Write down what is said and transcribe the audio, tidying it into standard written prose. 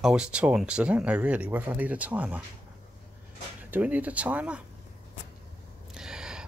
I was torn because I don't know really whether I need a timer. Do we need a timer?